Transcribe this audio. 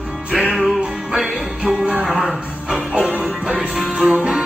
Gentleman, I'm only passing through.